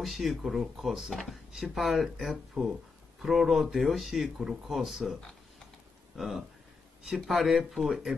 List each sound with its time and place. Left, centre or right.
0.0 s speech: centre
2.6 s speech: right
3.2 s speech: centre
6.1 s speech: centre